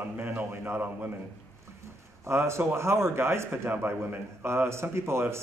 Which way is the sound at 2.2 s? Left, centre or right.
Right.